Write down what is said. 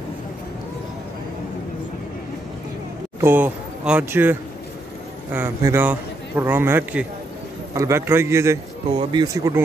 तो आज मेरा प्रोग्राम है कि अलबैक ट्राई किया जाए, तो अभी उसी को।